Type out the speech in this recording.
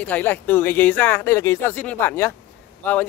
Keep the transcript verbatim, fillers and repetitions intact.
Thấy này, từ cái ghế da, đây là ghế da zin nguyên bản nhá. Và.